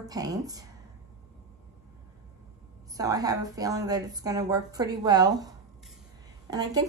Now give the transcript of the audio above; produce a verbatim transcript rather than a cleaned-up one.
Paint. So I have a feeling that it's gonna work pretty well. And I think